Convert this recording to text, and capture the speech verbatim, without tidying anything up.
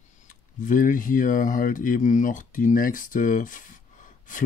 Will hier halt eben noch die nächste